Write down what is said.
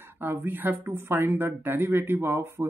We have to find the derivative of